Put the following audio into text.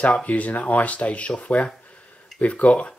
Up using that iStage software. We've got